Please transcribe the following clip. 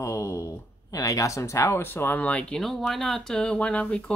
Oh, and I got some towers, so I'm like, you know, why not record?